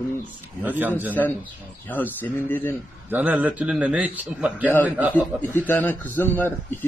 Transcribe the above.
Ya dedim sen, ya senin dedim. Caner'le Tülin'le ne işin var? Ya iki tane kızım var. İki